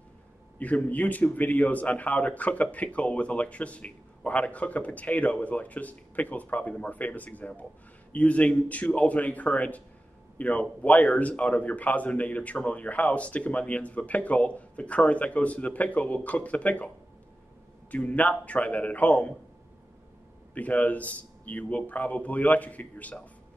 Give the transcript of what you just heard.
You can YouTube videos on how to cook a pickle with electricity or how to cook a potato with electricity. Pickle is probably the more famous example. Using two alternating current wires out of your positive and negative terminal in your house, stick them on the ends of a pickle, the current that goes through the pickle will cook the pickle. Do not try that at home because you will probably electrocute yourself.